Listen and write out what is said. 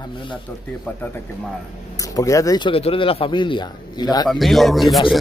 Una tortilla de patata quemada. Porque ya te he dicho que tú eres de la familia. Y la familia.